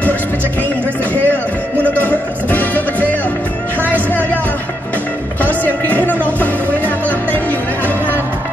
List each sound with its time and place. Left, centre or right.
0.0 s music: left
5.4 s music: left